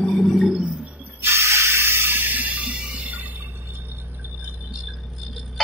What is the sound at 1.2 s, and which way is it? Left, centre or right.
Spray, right.